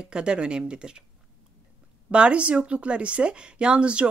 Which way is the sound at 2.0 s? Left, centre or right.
Right.